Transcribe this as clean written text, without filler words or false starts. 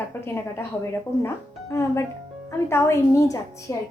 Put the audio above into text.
তারপর কেনাকাটা হবে এরকম না, বাট আমি তাও এমনিই যাচ্ছি আর।